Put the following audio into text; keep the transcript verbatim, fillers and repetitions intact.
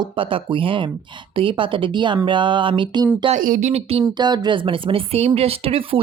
পাতা কই, হ্যাঁ। তো এই পাতাটা দিয়ে আমরা আমি তিনটা এদিন তিনটা ড্রেস বানাইছি, মানে সেম ড্রেসটারই ফুল।